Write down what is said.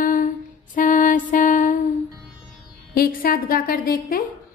सा सा। एक साथ गाकर देखते हैं।